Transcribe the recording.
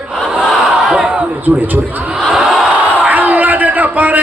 জোরে জোরে জোরে। আল্লাহ যেটা পারে।